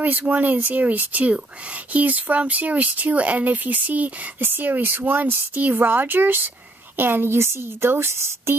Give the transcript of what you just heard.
1 and Series 2. He's from Series 2, and if you see the Series 1 Steve Rogers, and you see those Steve